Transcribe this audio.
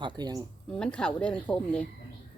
ผักคือหยัง มันเข่าได้มันคมเลย